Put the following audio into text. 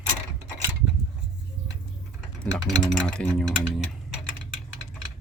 Lock muna natin yung ano niya.